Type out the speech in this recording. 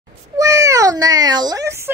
Well, now, let's